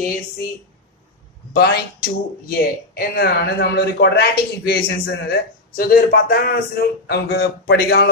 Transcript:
AC by 2A എന്നതാണ് നമ്മളൊരു quadratic equations എന്നത്. സോ ഇതൊരു 10ാം ക്ലാസ്സിലും നമുക്ക് പഠിക്കാനുള്ള.